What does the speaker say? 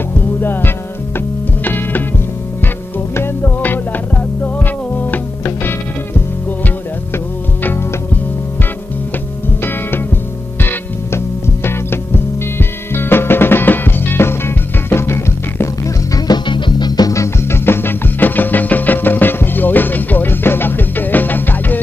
Judas, comiendo la razón y el corazón. Odio y rencor entre la gente en la calle.